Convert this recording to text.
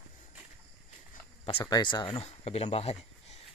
Pasok tayo sa ano, kabilang bahay.